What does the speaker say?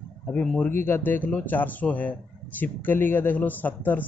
अभी मुर्गी का देख लो 400 है, छिपकली का देख लो 70।